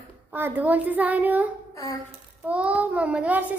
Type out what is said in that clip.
അതുപോലത്തെ സാധനോ? ഓ, മുഹമ്മദ് വരച്ച.